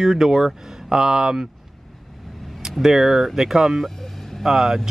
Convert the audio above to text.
Your door. They come